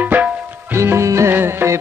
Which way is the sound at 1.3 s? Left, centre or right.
Right.